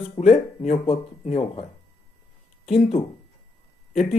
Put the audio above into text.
স্কুলে নিয়োগ হয়। কিন্তু এটি